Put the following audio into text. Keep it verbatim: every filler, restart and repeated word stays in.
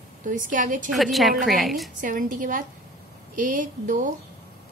तो इसके आगे छह जीरो और लगाएंगे सेवेंटी के बाद, एक दो।